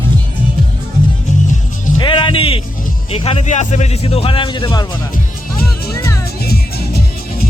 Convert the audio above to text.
এ রানী, এখানে দিয়ে আসতে পেরেছিস, কিন্তু ওখানে আমি যেতে পারবো না।